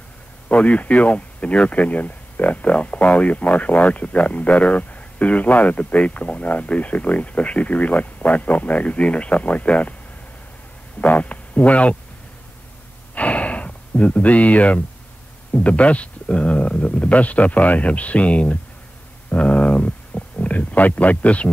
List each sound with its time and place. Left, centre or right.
0.5 s speech: left
11.0 s speech: left
13.1 s a sound: left
15.5 s speech: left